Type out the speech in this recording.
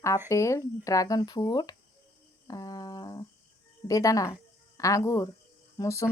Apple, dragon fruit, বেদানা, আঙুর, মুসম্বি।